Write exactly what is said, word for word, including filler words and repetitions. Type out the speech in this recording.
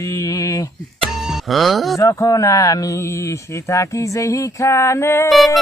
যখন আমি থাকি যেইখানে।